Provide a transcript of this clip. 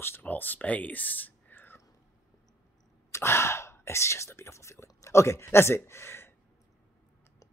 Of all space. It's just a beautiful feeling. Okay, that's it.